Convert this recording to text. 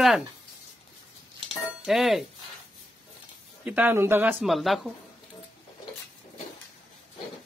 ए किती आणून दगास मला दाखव.